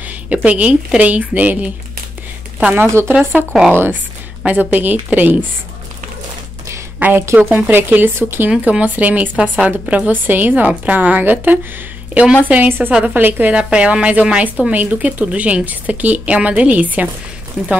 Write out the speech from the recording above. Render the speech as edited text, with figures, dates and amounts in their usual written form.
Eu peguei 3 dele. Tá nas outras sacolas, mas eu peguei 3. Aí aqui eu comprei aquele suquinho que eu mostrei mês passado pra vocês, ó, pra Agatha. Eu mostrei mês passado, eu falei que eu ia dar pra ela, mas eu mais tomei do que tudo, gente. Isso aqui é uma delícia. Então,